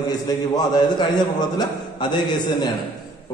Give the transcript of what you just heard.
കേസിലേക്ക് പോകാം. അതായത് കഴിഞ്ഞ പ്രോബ്ലത്തിലെ അതേ കേസ് തന്നെയാണ്.